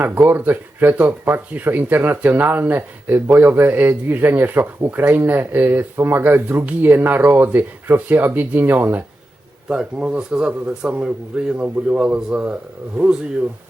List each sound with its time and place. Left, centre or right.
0.0 s speech: right
9.6 s a man's voice: centre